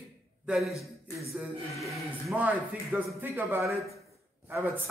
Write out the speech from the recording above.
That his mind doesn't think about it. I have a.